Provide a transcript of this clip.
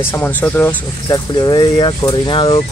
Empezamos nosotros, Hospital Julio Vedia, coordinado